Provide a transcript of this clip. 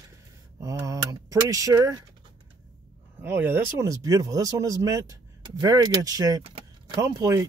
Pretty sure. Oh yeah, this one is beautiful. This one is mint. Very good shape. Complete.